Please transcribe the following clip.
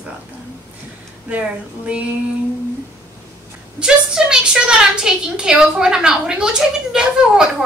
About them. They're lean. Just to make sure that I'm taking care of her and I'm not hurting her, which I would never hurt her.